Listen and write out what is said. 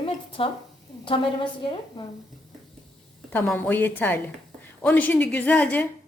Erimedi tam. Tam erimesi gerekmiyor mu? Tamam, o yeterli. Onu şimdi güzelce.